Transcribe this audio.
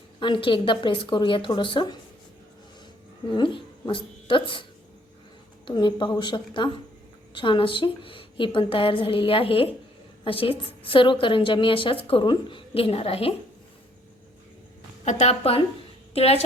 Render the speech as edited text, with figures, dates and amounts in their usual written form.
आणखी एकदा प्रेस करूया थोडंसं. मस्तच तुम्ही पाहू शकता, छान अशी ही पण तयार झालेली आहे. अशीच सर्व करंज्या मी अशाच करून घेणार आहे. आता आपण तिळाच्या